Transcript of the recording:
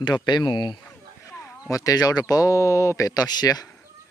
Nrog peb mus ua teb zaub rau pem toj siab.